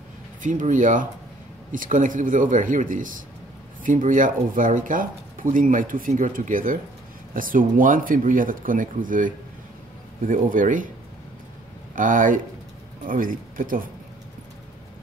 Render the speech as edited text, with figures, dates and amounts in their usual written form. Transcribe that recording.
Fimbria is connected with the ovary. Here it is. Fimbria ovarica, pulling my two fingers together. That's the one fimbria that connects with the ovary. I already put off.